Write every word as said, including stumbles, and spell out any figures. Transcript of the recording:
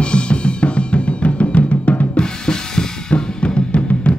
(no speech)